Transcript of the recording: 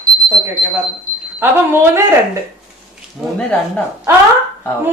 Okay okay, പറഞ്ഞു. അപ്പൊ 3-2. 3-2. ആ.